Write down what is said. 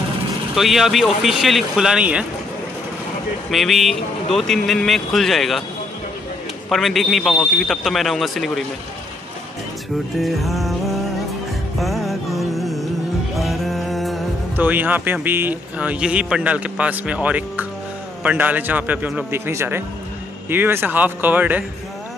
तो ये अभी ऑफिशियली खुला नहीं है, मे बी 2-3 दिन में खुल जाएगा, पर मैं देख नहीं पाऊँगा क्योंकि तब तो मैं रहूँगा सिलीगुड़ी में। तो यहाँ पे अभी यही पंडाल के पास में और एक पंडाल है जहाँ पे अभी हम लोग देखने जा रहे हैं। ये भी वैसे हाफ कवर्ड है।